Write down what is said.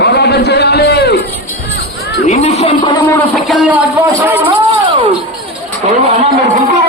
పోరాటం చేయాలి. నిమిషం 13 సెకండ్ల అడ్వాన్స్. అన్నా, మీరు గుంపులు.